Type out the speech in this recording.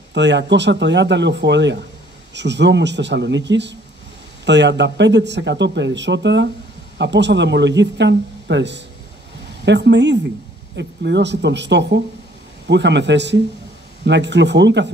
330 λεωφορεία στους δρόμους της Θεσσαλονίκης, 35% περισσότερα από όσα δρομολογήθηκαν πέρσι. Έχουμε ήδη εκπληρώσει τον στόχο που είχαμε θέσει να κυκλοφορούν.